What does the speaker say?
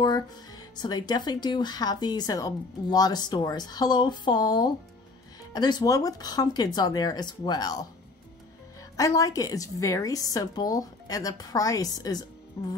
So they definitely do have these at a lot of stores. Hello Fall. And there's one with pumpkins on there as well. I like it. It's very simple and the price is